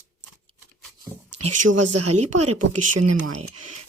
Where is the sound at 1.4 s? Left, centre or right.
Right.